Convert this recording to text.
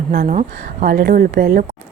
Already ఉల్లిపాయలు.